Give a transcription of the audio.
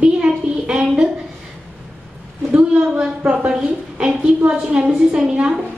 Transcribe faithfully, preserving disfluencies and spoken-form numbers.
Be happy and do your work properly and keep watching M S C Seminar.